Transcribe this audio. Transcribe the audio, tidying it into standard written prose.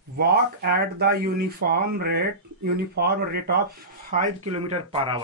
Walk at the uniform rate of 5 kilometre per hour.